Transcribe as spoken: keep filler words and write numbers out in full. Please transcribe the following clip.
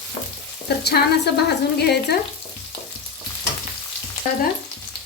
तर छान असं भाजून घ्यायचं. हळद.